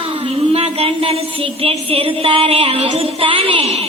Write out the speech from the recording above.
ನಿಮ್ಮ ಗಂಡನು ಸಿಗರೇಟ್ ಸೇರುತ್ತಾರೆ, ಹೌದು ತಾನೆ?